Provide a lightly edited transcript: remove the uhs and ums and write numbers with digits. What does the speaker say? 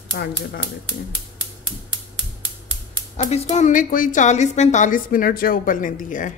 आग जला लेते हैं। अब इसको हमने कोई 40-45 मिनट जो उबलने दिया है।